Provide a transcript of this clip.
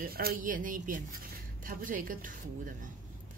12页那边，它不是有一个图的吗？